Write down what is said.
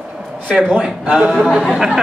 Fair point.